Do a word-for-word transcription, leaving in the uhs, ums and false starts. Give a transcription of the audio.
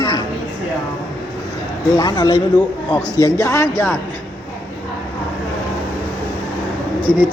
ร้านอะไรไม่รู้ออกเสียงยากยาก ที่นี่。